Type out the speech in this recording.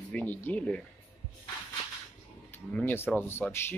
2 недели мне сразу сообщили.